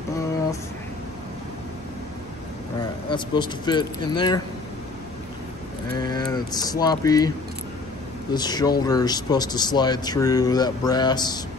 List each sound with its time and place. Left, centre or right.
3.1 s speech: centre
5.9 s speech: centre